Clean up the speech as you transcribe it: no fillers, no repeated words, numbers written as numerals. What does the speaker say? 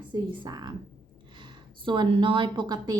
43 ส่วนนอยปกติ